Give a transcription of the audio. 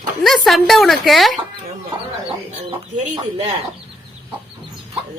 என்ன சண்டை உனக்கு? ஆமா, தெரியுது இல்ல.